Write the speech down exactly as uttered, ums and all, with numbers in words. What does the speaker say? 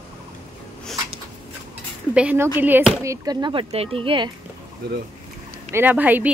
बहनों के लिए ऐसे वेट करना पड़ता है, ठीक है। मेरा भाई भी।